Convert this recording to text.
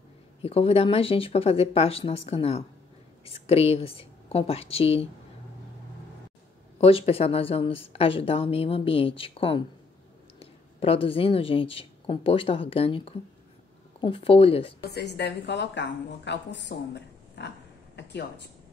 E convidar mais gente para fazer parte do nosso canal. Inscreva-se, compartilhe. Hoje, pessoal, nós vamos ajudar o meio ambiente. Como? Produzindo, gente, composto orgânico com folhas. Vocês devem colocar um local com sombra, tá? Aqui, ó,